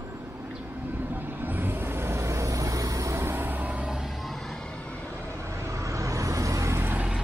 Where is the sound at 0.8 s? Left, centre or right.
Right.